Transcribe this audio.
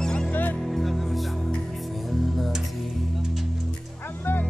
Infinity.